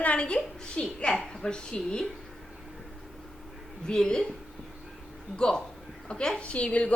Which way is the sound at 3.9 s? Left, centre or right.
Centre.